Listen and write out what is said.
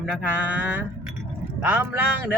นะคะ กำลังเดิ